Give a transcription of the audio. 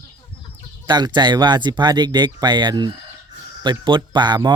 ตั้งใจว่าสิพาเด็กๆ ไปปลดปลาหม้อ